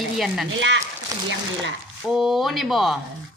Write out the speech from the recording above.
เอียนนั่น นี่ละ เลี้ยงนี่ละ โอ้ นี่บ่